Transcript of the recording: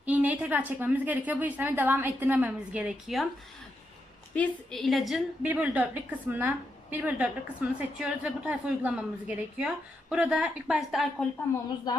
İğneyi tekrar çekmemiz gerekiyor. Bu işlemi devam ettirmememiz gerekiyor. Biz ilacın 1/4'lük kısmını seçiyoruz ve bu tarafa uygulamamız gerekiyor. Burada ilk başta alkollü pamuğumuzla